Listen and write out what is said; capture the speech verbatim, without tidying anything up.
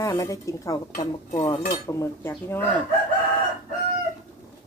ไม่ได้กินข้าวกับตำบักกอลวกปลาหมึกจ้าพี่น้อง